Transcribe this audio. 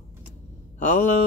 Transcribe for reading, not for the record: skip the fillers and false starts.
Halo.